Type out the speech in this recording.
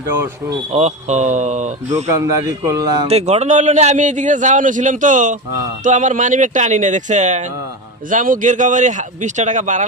অসুখ। ওহো, দোকানদারি করলাম। তো ঘটনা হলো না, আমি এদিকে যাওয়ানো ছিলাম তো, হ্যাঁ। তো আমার মানি ব্যাগটা আনি না, দেখছেন? হ্যাঁ। জামু গেরকাবাড়ি 20টা টাকা ভাড়া।